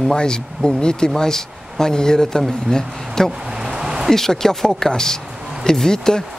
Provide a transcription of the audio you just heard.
Mais bonita e mais marinheira também, né? Então, isso aqui é a falcácia. Evita